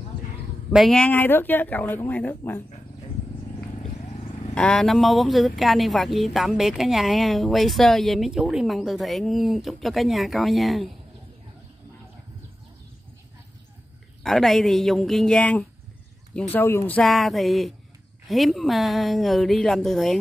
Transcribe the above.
Bề ngang 2 thước chứ, cầu này cũng 2 thước mà. Nam mô Bổn Sư Thích Ca Ni Phật. Gì tạm biệt cả nhà nha. Quay sơ về mấy chú đi mằng từ thiện chút cho cả nhà coi nha. Ở đây thì dùng Kiên Giang, dùng sâu dùng xa thì hiếm người đi làm từ thiện.